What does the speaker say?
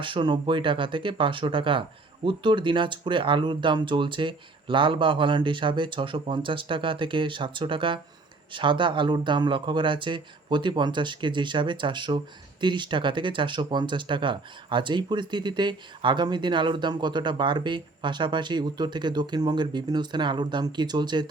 490 টাকা থেকে 500 টাকা। উত্তর দিনাজপুরে আলুর দাম চলছে লাল বা হল্যান্ড হিসাবে 650 টাকা থেকে 700 টাকা। সাদা আলুর দাম লক্ষ্য করা আছে প্রতি 50 কেজি হিসাবে 430 টাকা থেকে 450 টাকা। আজ এই পরিস্থিতিতে আগামী দিন আলুর দাম কতটা বাড়বে, পাশাপাশি উত্তর থেকে দক্ষিণবঙ্গের বিভিন্ন স্থানে আলুর দাম কী চলছে।